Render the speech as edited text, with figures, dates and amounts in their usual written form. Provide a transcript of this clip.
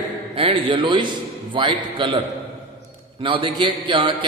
And yellowish white colour. Now देखिए क्या।